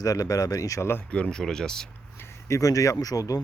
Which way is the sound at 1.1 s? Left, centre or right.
Centre.